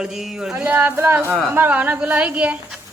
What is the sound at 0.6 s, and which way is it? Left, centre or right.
A woman's voice, right.